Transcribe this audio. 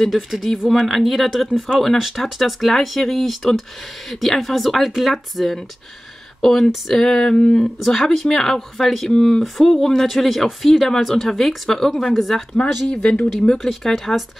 Düfte, die, wo man an jeder dritten Frau in der Stadt das Gleiche riecht und die einfach so allglatt sind. Und so habe ich mir auch, weil ich im Forum natürlich auch viel damals unterwegs war, irgendwann gesagt, Margie, wenn du die Möglichkeit hast,